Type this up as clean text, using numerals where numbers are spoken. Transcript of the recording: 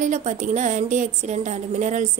பார்த்தீங்கன்னா anti accident and minerals.